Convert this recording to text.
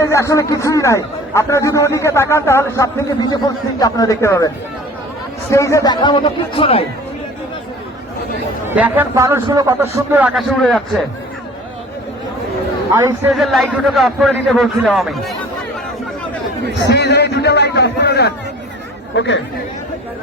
আসলে কিছুই নাই। আপনারা যদি ওদিকে তাকান, তাহলে সব থেকে বিউটিফুল সিন আপনারা দেখতে পাবেন। স্টেজে দেখার মতো কিচ্ছু নাই। দেখেন, ফানুসগুলো কত সুন্দর আকাশে উড়ে যাচ্ছে। আর এই স্টেজের লাইট দুটোকে অফ করে দিতে বলছিলাম আমি। স্টেজের এই দুটো লাইট অফ করে দেন। ওকে।